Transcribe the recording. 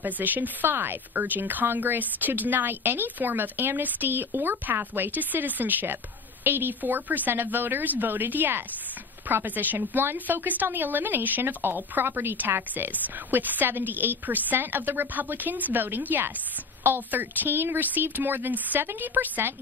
Proposition 5, urging Congress to deny any form of amnesty or pathway to citizenship. 84% of voters voted yes. Proposition 1 focused on the elimination of all property taxes, with 78% of the Republicans voting yes. All 13 received more than 70%